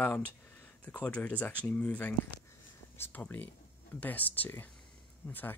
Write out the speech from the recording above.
The quadrotor is actually moving. It's probably best to, in fact,